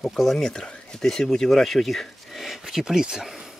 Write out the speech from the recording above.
Около метра. Это если будете выращивать их в теплице.